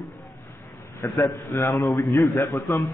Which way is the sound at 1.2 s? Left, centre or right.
Left.